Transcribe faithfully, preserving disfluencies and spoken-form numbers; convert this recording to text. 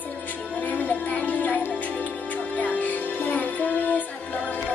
Instead of a tree. When I am in a bad mood, I am a tree getting chopped down. When I am furious, I blow and blow.